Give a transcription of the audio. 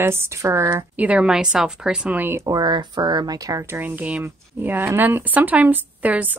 For either myself personally or for my character in game. Yeah, and then sometimes there's